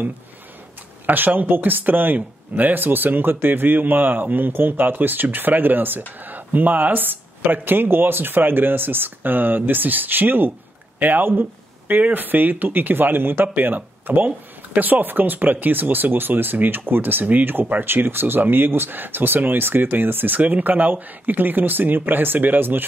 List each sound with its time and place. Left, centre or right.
1.0 s speech: right